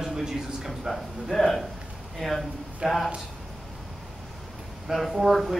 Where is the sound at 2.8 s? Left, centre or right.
Centre.